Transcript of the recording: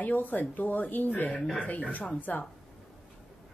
还有很多因缘可以创造。